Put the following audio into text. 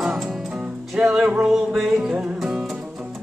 Jelly Roll Baker.